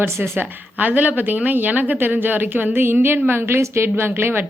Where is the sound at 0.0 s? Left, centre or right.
Right.